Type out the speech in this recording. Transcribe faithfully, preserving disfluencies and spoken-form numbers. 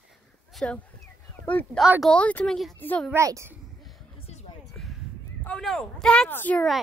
So, we're, our goal is to make it so right. This is right. Oh no! That's your right.